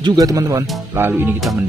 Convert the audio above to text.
Juga teman-teman. Lalu ini kita